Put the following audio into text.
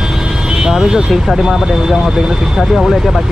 ভাবিছোঁ 6:30 মানৰ পৰা ট্ৰেফিক জাম হ'ব, কিন্তু 6:30 হ'বলৈ এতিয়া বাকী।